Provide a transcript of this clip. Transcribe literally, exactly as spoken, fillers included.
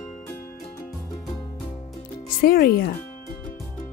Syria.